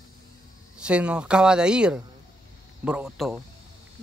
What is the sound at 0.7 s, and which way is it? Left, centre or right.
Speech, centre.